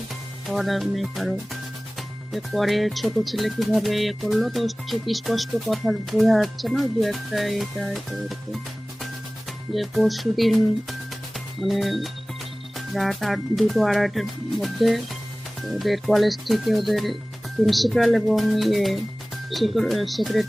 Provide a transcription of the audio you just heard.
খাওয়া দাওয়া নেই কারো। পরে ছোট ছেলে কীভাবে ইয়ে করলো, তো ঠিক স্পষ্ট কথা বোঝা যাচ্ছে না, দু একটা এটা এটা এরকম। যে পরশু দিন মানে রাত 2টো 2:30টার মধ্যে ওদের কলেজ থেকে ওদের প্রিন্সিপাল এবং সেক্রেটারি।